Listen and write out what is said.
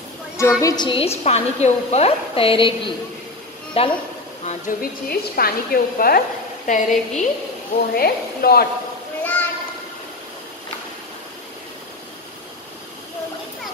जो भी चीज पानी के ऊपर तैरेगी, डालो। हाँ, जो भी चीज पानी के ऊपर तैरेगी वो है फ्लोट।